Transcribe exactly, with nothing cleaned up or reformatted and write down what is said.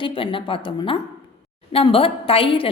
Tip என்ன பார்த்தோம்னா, நம்ம தயிர்.